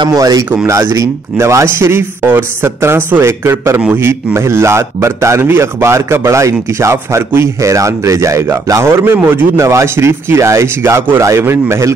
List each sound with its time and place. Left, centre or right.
0.1 s a man's voice: right
9.0 s a man's voice: right